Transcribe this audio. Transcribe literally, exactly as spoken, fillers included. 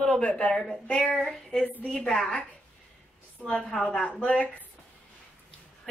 A little bit better, but there is the back. Just love how that looks.